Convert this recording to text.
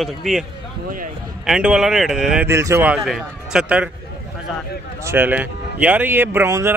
हो सकती है। एंड वाला रेट दे दें, दिल से आवाज़ दें। 70,000। चलें यार, ये ब्राउन।